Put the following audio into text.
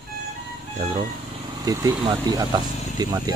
Ya bro, titik mati atas, titik mati.